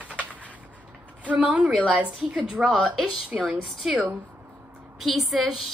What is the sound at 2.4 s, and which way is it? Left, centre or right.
A woman's voice, centre.